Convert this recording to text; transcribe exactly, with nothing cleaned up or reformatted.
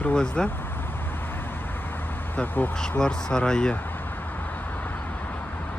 Открылась, да? Так, Оқушылар сарайы.